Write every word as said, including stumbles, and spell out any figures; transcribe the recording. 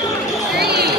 Three.